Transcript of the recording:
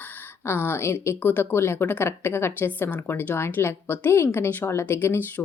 ఎక్కువ తక్కువ లేకుండా కరెక్ట్గా కట్ చేసామనుకోండి, జాయింట్ లేకపోతే. ఇంకా నేను షోల్డర్ దగ్గర నుంచి.